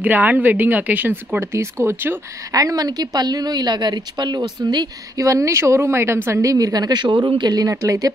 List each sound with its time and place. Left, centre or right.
0.0 s a woman's voice: right
2.5 s a woman's voice: right
5.2 s speech: right
6.4 s a woman's voice: right
7.2 s a woman's voice: right
7.8 s speech: right